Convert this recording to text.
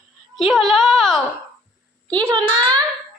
কি হলো? কি সোনা?